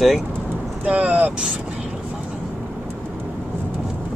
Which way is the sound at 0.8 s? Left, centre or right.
Right.